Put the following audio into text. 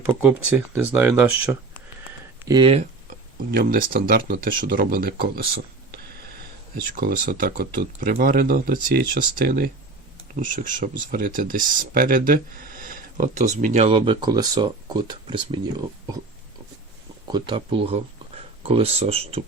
Покупці, не знаю на що. І в ньому нестандартно те, що дороблене колесо. Значить, колесо так от тут приварено до цієї частини. Тому що якщо б зварити десь спереду, от то зміняло би колесо кут при зміні кута плуга. Колесо ж тут.